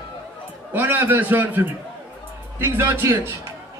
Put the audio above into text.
One of us run for me. Things are change.